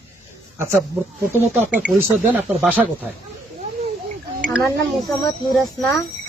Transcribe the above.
আচ্ছা, প্রথমত আপনার পরিচয় দেন, আপনার বাসা কোথায়? আমার নাম মুসাম্মদ নুরাসমা।